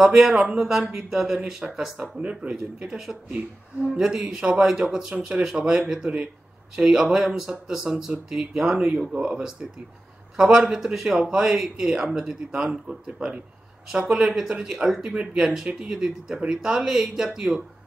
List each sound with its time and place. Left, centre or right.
0.0 s a man's voice: centre
2.0 s a man's voice: centre